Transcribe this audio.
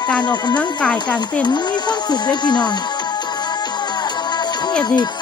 การออกกำลังกาย การเต้นมันมีความสุขเด้อพี่น้อง มันเฮ็ดให้